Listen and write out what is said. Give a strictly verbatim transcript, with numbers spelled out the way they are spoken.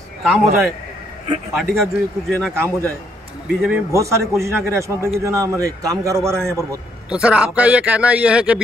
काम हो जाए, पार्टी का जो कुछ जो है ना काम हो जाए। बीजेपी में बहुत सारी कोशिशें करे हशमत भाई के जो है ना हमारे काम कारोबार है यहाँ पर बहुत। तो सर आपका ये कहना ये है कि।